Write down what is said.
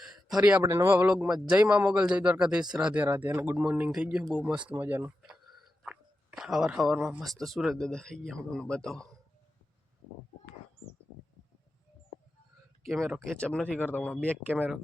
ફરી આપણે નવા વ્લોગમાં. જય મા મોગલ, જય દ્વારકાધીશ, રાધે રાધે અને ગુડ મોર્નિંગ થઈ ગયું. બહુ મસ્ત મજાનું સવાર સવારમાં મસ્ત સૂરજ દાદા થઈ ગયા. હું તમને બતાવું, કેમેરો કેચઅપ નથી કરતો હમણાં, બેક કેમેરો.